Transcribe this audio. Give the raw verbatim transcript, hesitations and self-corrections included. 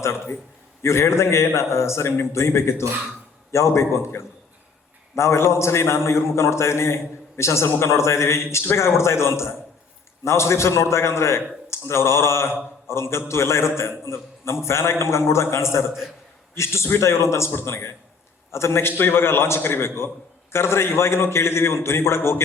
ಮಾತಾಡ್ತೀವಿ. ಇವ್ರು ಹೇಳ್ದಂಗೆ ಸರ್, ನಿಮ್ ನಿಮ್ ಧ್ವನಿ ಬೇಕಿತ್ತು ಅಂತ, ಯಾವ ಬೇಕು ಅಂತ ಕೇಳಿದ್ರು. ನಾವೆಲ್ಲ ಒಂದ್ಸಲಿ ನಾನು ಇವ್ರ ಮುಖ ನೋಡ್ತಾ ಇದೀನಿ, ನಿಶಾಂತ್ ಸರ್ ಮುಖ ನೋಡ್ತಾ ಇದೀವಿ, ಇಷ್ಟು ಬೇಗ ಆಗ್ಬಿಡ್ತಾ ಇದ್ವು ಅಂತ. ನಾವು ಸುದೀಪ್ ಸರ್ ನೋಡಿದಾಗ ಅಂದ್ರೆ ಅಂದ್ರೆ ಅವ್ರ ಅವರ ಅವ್ರೊಂದು ಗತ್ತು ಎಲ್ಲ ಇರುತ್ತೆ. ಅಂದ್ರೆ ನಮ್ಗೆ ಫ್ಯಾನ್ ಆಗಿ ನಮ್ಗೆ ಹಂಗೆ ನೋಡ್ದಂಗೆ ಕಾಣಿಸ್ತಾ ಇರುತ್ತೆ. ಇಷ್ಟು ಸ್ವೀಟ್ ಆಗಿರು ಅಂತ ಅನ್ಸ್ಬಿಡ್ತು ನನಗೆ. ಅದ್ರ ನೆಕ್ಸ್ಟ್ ಇವಾಗ ಲಾಂಚ್ ಕರಿಬೇಕು. ಕರೆದ್ರೆ ಇವಾಗಿನೂ ಕೇಳಿದೀವಿ, ಒಂದು ಧ್ವನಿ ಕೊಡಕ್ಕೆ ಓಕೆ.